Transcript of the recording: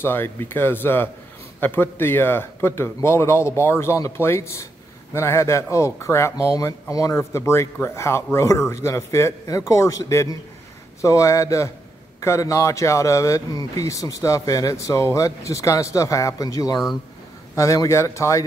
Side because I welded all the bars on the plates. Then I had that oh crap moment. I wonder if the brake rotor is going to fit, and of course it didn't. So I had to cut a notch out of it and piece some stuff in it. So that just kind of stuff happens, you learn. And then we got it tied.